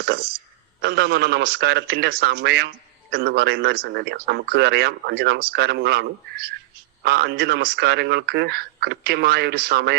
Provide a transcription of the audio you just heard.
എന്താന്ന് പറഞ്ഞാൽ നമസ്കാരത്തിന്റെ സമയം എന്ന് പറയുന്ന ഒരു സംഗതിയാണ്. നമുക്ക് അറിയാം, 5 നമസ്കാരങ്ങളാണ്. ആ 5 നമസ്കാരങ്ങൾക്ക് കൃത്യമായ ഒരു സമയം.